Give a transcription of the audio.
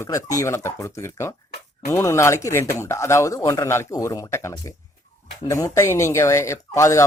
கொடுக்குற தீவனத்தை பொறுத்து இருக்கும். 3 நாளைக்கு 2 முட்டை, அதாவது 1.5 நாளைக்கு 1 முட்டை கணக்கு. இந்த முட்டையை நீங்கள் பாதுகாப்பு.